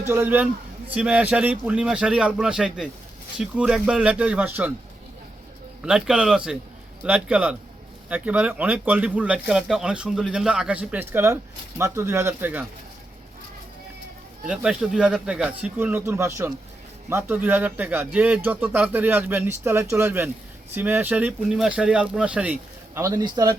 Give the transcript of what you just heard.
চলে আসবেন সীমায়া শাড়ি, পূর্ণিমা শাড়ি, আলপনা শাড়িতে। সিকুর একবারে latest version, light কালারও আছে, লাইট কালার একেবারে অনেক কোয়ালিটিফুল। লাইট কালারটা অনেক সুন্দর ডিজাইনটা, আকাশি পেস্ট কালার, মাত্র 2000 টাকা। এটার প্রাইসটা 2000 টাকা। সিকুর নতুন ভার্সন, মাত্র 2000 টাকা। যে যত তাড়াতাড়ি আসবেন, নিচতলায় চলে আসবেন। সিমায়া শাড়ি, পূর্ণিমা শাড়ি, আলপনা শাড়ি আমাদের নিচতলায়।